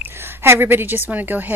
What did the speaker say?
Hi everybody, just want to go ahead.